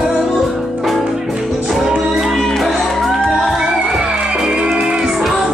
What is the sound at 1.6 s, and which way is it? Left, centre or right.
Music, centre.